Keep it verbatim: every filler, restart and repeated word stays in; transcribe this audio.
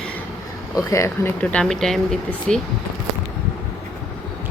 ওকে এখন একটু tummy time দিতেছি।